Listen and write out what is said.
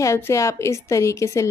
Help से आप इस तरीके से।